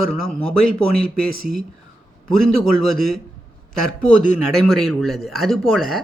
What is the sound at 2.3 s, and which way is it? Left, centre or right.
Speech, right.